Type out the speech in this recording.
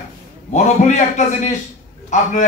Monopoly একটা জিনিস আপনার।